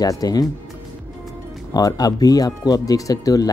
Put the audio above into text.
जाते हैं। और अभी आपको आप देख सकते हो।